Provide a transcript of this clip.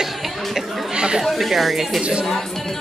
Okay, Pick area kitchen.